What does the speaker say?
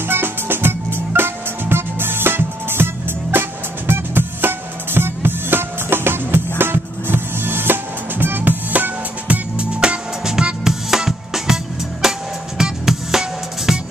(no speech)